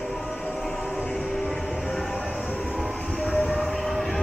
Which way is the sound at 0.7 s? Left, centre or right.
Left.